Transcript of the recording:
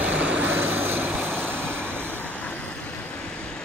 (no speech)